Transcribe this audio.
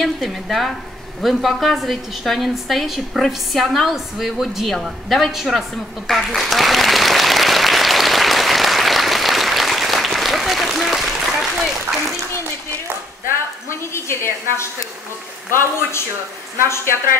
Да, вы им показываете, что они настоящие профессионалы своего дела. Давайте еще раз им поаплодируем. Вот этот наш такой пандемийный период, да, мы не видели наших вот воочию нашу театральную.